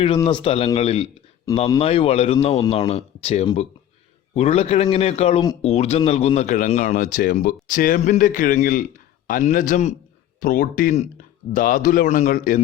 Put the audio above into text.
വീഴുന്ന സ്ഥലങ്ങളിൽ നന്നായി വളരുന്ന ഒന്നാണ് ചേമ്പ്. ഉരുളക്കിഴങ്ങിനേക്കാളും ഊർജം നൽകുന്ന കിഴങ്ങാണ് ചേമ്പ്. ചേമ്പിൻ്റെ കിഴങ്ങിൽ അന്നജം, പ്രോട്ടീൻ, ധാതുലവണങ്ങൾ.